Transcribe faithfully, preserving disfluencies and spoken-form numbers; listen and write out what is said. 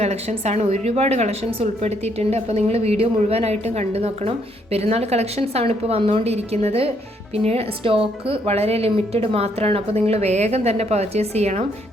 Collections ആണ്. ഒരുപാട് collections ഉൾപ്പെടുത്തിയിട്ടുണ്ട്. അപ്പോൾ നിങ്ങൾ വീഡിയോ മുഴുവനായിട്ടും കണ്ടു നോക്കണം. പെരുന്നാൾ കളക്ഷൻസ് ആണ് ഇപ്പോൾ വന്നുകൊണ്ടിരിക്കുന്നത്. പിന്നെ സ്റ്റോക്ക് വളരെ ലിമിറ്റഡ് മാത്രമാണ്. അപ്പോൾ നിങ്ങൾ വേഗം തന്നെ പർച്ചേസ് ചെയ്യണം.